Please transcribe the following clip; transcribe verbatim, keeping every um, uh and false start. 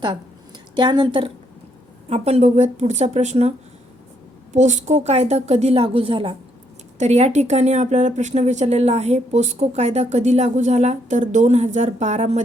त्यानंतर आपण बघूयात पुढचा प्रश्न, पोस्को कायदा कधी लागू झाला? तर या ठिकाणी आपल्याला प्रश्न विचारलेला आहे, पोस्को कायदा कधी लागू झाला? तर दोन हजार बारामध्ये.